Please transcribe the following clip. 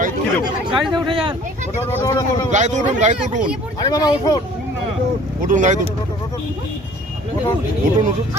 কি দেবো? গাড়িতে উঠে যান। গাড়িতে উঠুন, গাড়িতে উঠুন। আরে বাবা, উঠুন। উঠুন, গাড়িতে উঠুন, উঠুন, উঠুন।